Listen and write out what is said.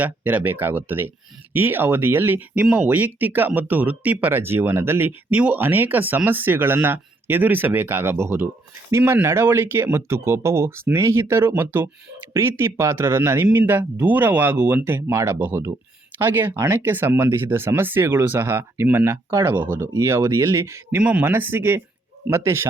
ಇರಬೇಕಾಗುತ್ತದೆ. ಈ ಅವಧಿಯಲ್ಲಿ ನಿಮ್ಮ ವೈಯಕ್ತಿಕ ಮತ್ತು ವೃತ್ತಿಪರ ಜೀವನದಲ್ಲಿ ನೀವು ಅನೇಕ ಸಮಸ್ಯೆಗಳನ್ನು ಎದುರಿಸಬೇಕಾಗಬಹುದು. ನಿಮ್ಮ ನಡವಳಿಕೆ ಮತ್ತು ಕೋಪವು ಸ್ನೇಹಿತರು ಮತ್ತು ಪ್ರೀತಿ ಪಾತ್ರರನ್ನು ನಿಮ್ಮಿಂದ ದೂರವಾಗುವಂತೆ ಮಾಡಬಹುದು. ಹಾಗೆ ಹಣಕ್ಕೆ ಸಂಬಂಧಿಸಿದ ಸಮಸ್ಯೆಗಳು ಸಹ ನಿಮ್ಮನ್ನು ಕಾಡಬಹುದು. ಈ ಅವಧಿಯಲ್ಲಿ ನಿಮ್ಮ ಮನಸ್ಸಿಗೆ ಮತ್ತು.